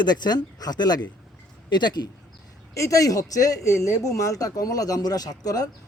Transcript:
দেখছেন হাতে লাগে, এটা কি? এটাই হচ্ছে এই লেবু, মালটা, কমলা, জাম্বুরা স্বাদ করার।